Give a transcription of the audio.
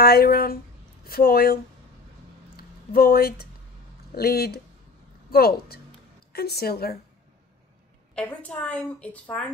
Iron, foil, void, lead, gold, and silver. Every time it finds